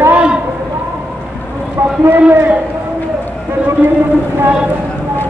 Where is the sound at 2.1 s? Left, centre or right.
Right.